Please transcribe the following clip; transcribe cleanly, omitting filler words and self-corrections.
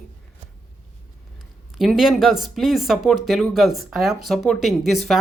Indian girls, please support Telugu girls. I am supporting this.